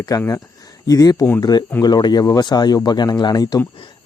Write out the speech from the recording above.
இருக்காங்க. இதே போன்று உங்களுடைய விவசாய உபகரணங்கள் அனைத்தும்